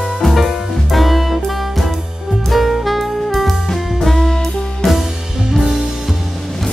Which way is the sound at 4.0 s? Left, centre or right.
Centre.